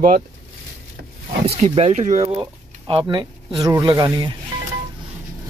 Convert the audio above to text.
बाद इसकी बेल्ट जो है वो आपने ज़रूर लगानी है।